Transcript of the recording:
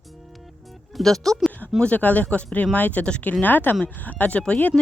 Доступна музика легко сприймається дошкільнятами, адже поєднує.